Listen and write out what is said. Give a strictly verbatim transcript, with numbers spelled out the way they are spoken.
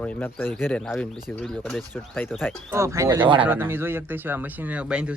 મેં તો ઘરે ને આવીને પછી વિડીયો કદાચ શૂટ થાય તો થાય. તો ફાઇનલી મિત્રો, તમે જોઈ શકતા છો, આ મશીન બાંધ્યું.